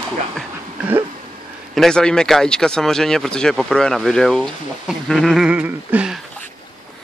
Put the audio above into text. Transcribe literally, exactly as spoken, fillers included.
Jinak zdravíme Kájíčka samozřejmě, protože je poprvé na videu.